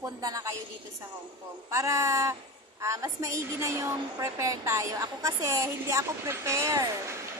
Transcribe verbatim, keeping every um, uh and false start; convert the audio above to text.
Punta na kayo dito sa Hong Kong para ah, mas maigi na yung prepare tayo. Ako kasi hindi ako prepare.